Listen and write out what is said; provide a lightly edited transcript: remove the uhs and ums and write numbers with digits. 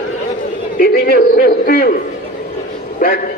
It is a system that